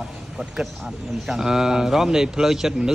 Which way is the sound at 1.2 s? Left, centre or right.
Centre.